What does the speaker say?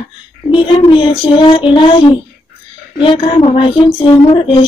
BMB ya ce, "Ya ilahi." Ya kama bakinta ya murɗe.